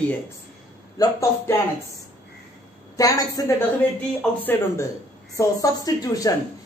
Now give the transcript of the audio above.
X. Lot of tan x. Tan എക്സിന്റെ derivative outside ഉണ്ട്. So substitution.